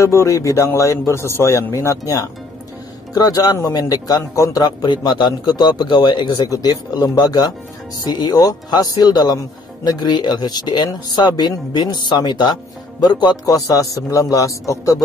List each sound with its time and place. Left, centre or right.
0.0 s a man's voice: left
4.8 s speech: left
6.5 s speech: left
13.5 s a man's voice: left